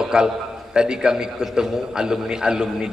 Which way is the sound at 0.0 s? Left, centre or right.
Right.